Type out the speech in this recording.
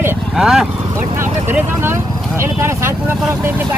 હા. આપણે ઘરે જાવ ને એટલે તારે સાત પૂરા કરવા પડે એટલે.